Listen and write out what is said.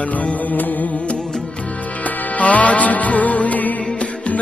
नूर आज कोई।